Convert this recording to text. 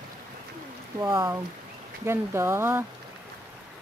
Wow. Ganda.